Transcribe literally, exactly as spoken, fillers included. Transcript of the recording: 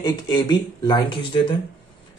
एक A B line खींच देते हैं।